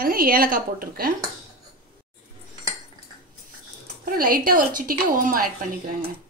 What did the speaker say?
ஏலக்காய் போட்டிருக்கேன். அப்புறம் லைட்டாக ஒரு சிட்டிக்கு ஓமம் ஆட் பண்ணிக்கிறேங்க.